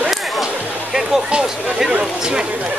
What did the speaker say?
Can't go forward, hit her. Swing.